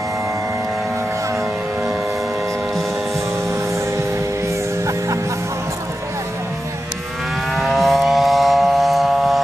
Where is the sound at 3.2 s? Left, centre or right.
Right.